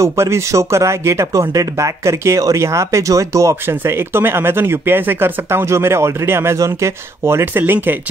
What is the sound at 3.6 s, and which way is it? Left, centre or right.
Speech, right.